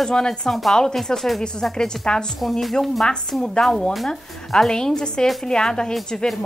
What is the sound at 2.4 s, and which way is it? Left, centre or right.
Speech, centre.